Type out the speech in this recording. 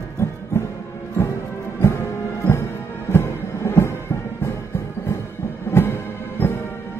(no speech)